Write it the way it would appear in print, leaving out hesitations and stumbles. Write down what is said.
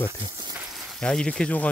같아요. 야, 이렇게 줘가.